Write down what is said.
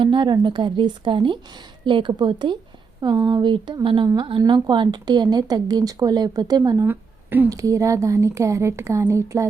రెండు కర్రీస్ కానీ, లేకపోతే మనం అన్నం క్వాంటిటీ అనేది తగ్గించుకోలేకపోతే మనం కీరా కానీ క్యారెట్ కానీ ఇట్లా.